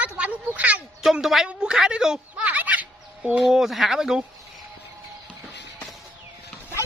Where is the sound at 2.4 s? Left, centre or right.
Right.